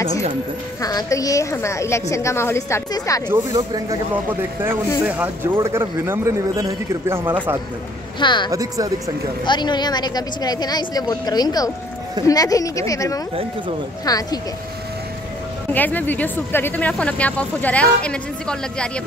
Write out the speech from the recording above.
हम जानते हैं। हाँ, तो ये हमारा इलेक्शन का माहौल स्टार्ट से स्टार्ट है। जो भी लोग प्रियंका के ब्लॉग को देखते हैं उनसे हाथ जोड़कर विनम्र निवेदन है कि कृपया हमारा साथ दें। हाँ, अधिक से अधिक संख्या में। और इन्होंने हमारे एग्जाम पीछे कराए थे ना, इसलिए वोट करो इनको। मैं तो इन्हीं के फेवर में हूँ। Thank you so much. हाँ ठीक है। गाइस मैं वीडियो शूट कर रही हूँ तो मेरा फोन अपने आप ऑफ हो जा रहा है और इमरजेंसी कॉल लग जा रही है।